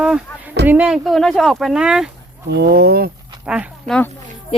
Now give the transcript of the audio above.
นี่แม่งตู้เนาะจะออกไปนะ โอ้ ไปเนาะ.